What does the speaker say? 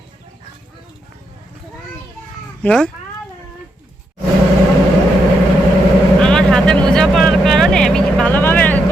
হ্যাঁ, আমার হাতে মোজা পড়ার কারণে আমি ভালোভাবে।